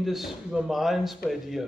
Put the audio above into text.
Des Übermalens bei dir.